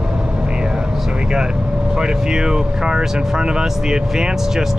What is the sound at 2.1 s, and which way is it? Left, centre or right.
Speech, centre.